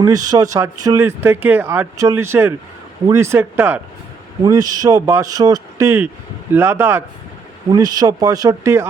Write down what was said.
1947 থেকে 48-এর উড়ি সেক্টর, 1962 লাদাখ, 1965।